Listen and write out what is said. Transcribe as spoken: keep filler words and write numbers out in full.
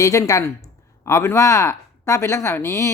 เช่นกัน เอาเป็นว่าถ้าเป็นลักษณะแบบนี้